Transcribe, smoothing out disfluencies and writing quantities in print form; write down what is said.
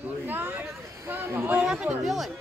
What happened to Dylan?